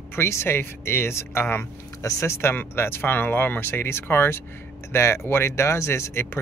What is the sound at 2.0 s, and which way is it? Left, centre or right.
Speech, left.